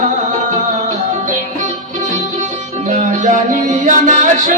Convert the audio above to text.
না জানিয়া না।